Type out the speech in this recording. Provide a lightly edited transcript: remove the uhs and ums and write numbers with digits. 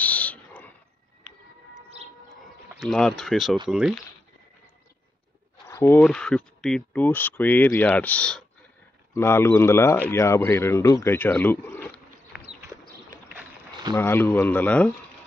North face అవుతుంది. 452 square yards, 452 గజాలు, 400.